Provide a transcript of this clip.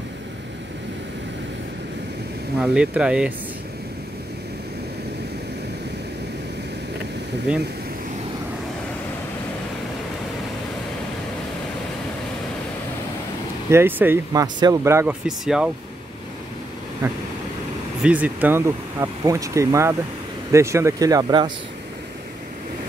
Uma letra S. Tá vendo? E é isso aí, Marcelo Braga Oficial, visitando a Ponte Queimada, deixando aquele abraço.